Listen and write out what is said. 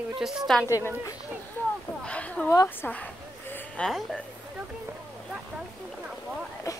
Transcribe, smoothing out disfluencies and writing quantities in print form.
We were just standing in the water. Eh? That dog's drinking out of water.